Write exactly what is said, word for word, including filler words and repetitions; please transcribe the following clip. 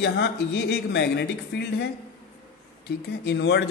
यहाँ ये एक मैग्नेटिक फील्ड है, ठीक है, इनवर्ड।